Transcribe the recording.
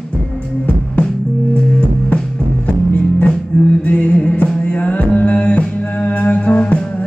Miltä vita.